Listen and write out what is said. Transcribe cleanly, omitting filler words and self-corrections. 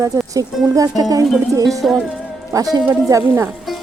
সেই কুল গাছটাকে আমি বলেছি, এই শোন, পাশের বাড়ি যাবি না।